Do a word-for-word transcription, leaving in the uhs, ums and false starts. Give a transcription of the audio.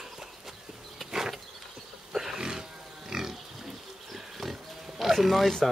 That's a nice